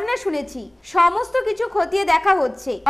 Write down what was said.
শুনেছি, সমস্ত কিছু খতিয়ে দেখা হচ্ছে।